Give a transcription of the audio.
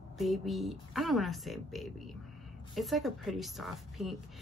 Baby, I don't want to say baby. It's like a pretty soft pink.